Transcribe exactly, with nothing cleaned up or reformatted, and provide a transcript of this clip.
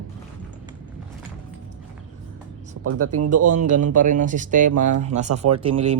So pagdating doon, ganun pa rin ang sistema. Nasa forty millimeters.